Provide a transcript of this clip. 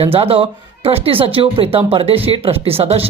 Jadhav, trustee सचिव प्रीतम परदेशी, trustee सदस्य.